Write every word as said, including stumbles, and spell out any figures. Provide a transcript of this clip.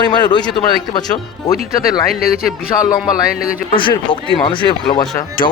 পরিমাণে রয়েছে, তোমরা দেখতে পাচ্ছ। ওই দিকটাতে লাইন লেগেছে, বিশাল লম্বা লাইন লেগেছে। মানুষের ভক্তি, মানুষের ভালোবাসা।